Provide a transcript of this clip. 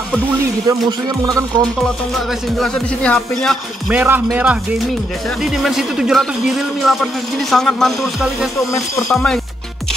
Peduli gitu ya musuhnya menggunakan kontol atau enggak guys. Yang jelasnya di sini HP-nya merah-merah gaming guys ya. Di Dimensity 700 di Realme 8 5G ini sangat mantul sekali guys untuk match pertama.